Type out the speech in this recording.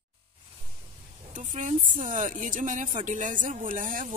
तो फ्रेंड्स, ये जो मैंने फर्टिलाइज़र बोला है वो